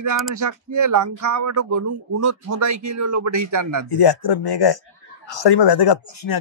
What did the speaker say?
සංවිධාන ශක්තිය ලංකාවට ගොනු වුණොත් හොඳයි කියලා ඔබට හිතන්නත්. ඉතින් ඇත්තටම මේක හරිම වැදගත් ප්‍රශ්නයක්.